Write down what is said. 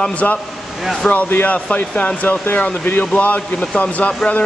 Thumbs up for all the fight fans out there on the video blog. Give them a thumbs up, brother.